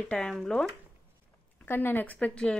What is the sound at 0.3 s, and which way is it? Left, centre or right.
Speech, centre.